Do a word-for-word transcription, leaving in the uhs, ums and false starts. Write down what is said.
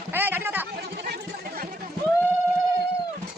এই, গাড়ি।